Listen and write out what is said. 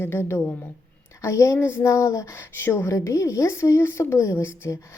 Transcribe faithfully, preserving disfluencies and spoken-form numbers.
Додому. А я й не знала, що у грибів є свої особливості.